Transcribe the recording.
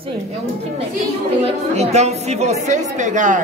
Sim, é um Kinect. Então, se vocês pegarem.